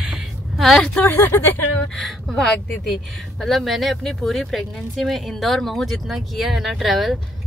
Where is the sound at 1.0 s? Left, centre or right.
Left.